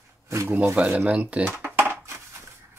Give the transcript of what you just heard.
Gumowe elementy.